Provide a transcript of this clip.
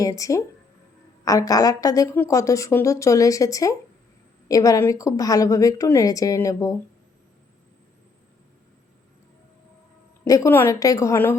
নিয়েছি। আর কালারটা দেখুন কত সুন্দর চলে এসেছে। এবার আমি খুব ভালোভাবে একটু নেড়ে চেড়ে নেব। দেখুন অনেকটাই ঘন।